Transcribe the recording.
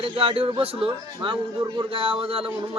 गाडीवर बसलो, मागून गुरगुर काय आवाज आला म्हणून.